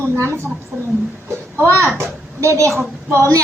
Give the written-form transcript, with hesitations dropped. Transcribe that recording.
นุนนะไม่สนับสนุน เพราะว่าเบเบของปลอมเนี่ย